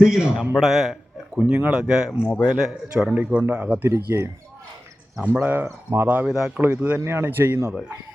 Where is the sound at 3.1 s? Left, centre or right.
Centre.